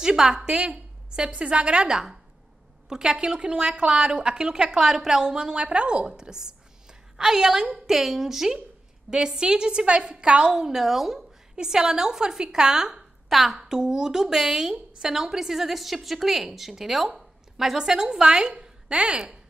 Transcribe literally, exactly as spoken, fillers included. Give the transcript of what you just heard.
De bater, você precisa agradar. Porque aquilo que não é claro, aquilo que é claro para uma não é para outras. Aí ela entende, decide se vai ficar ou não, e se ela não for ficar, tá tudo bem, você não precisa desse tipo de cliente, entendeu? Mas você não vai, né?